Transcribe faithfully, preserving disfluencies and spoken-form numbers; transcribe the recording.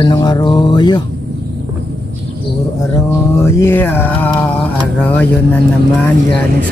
Ng arroyo. Puro arroyo. Ah, arroyo na naman galing.